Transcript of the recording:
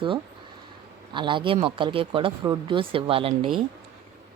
అలాగే మొక్కలకి కూడా ఫ్రూట్ జ్యూస్ ఇవ్వాలండి.